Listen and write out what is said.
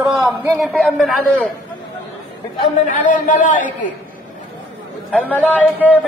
مين اللي بيأمن عليه؟ بتأمن عليه الملائكة. الملائكة.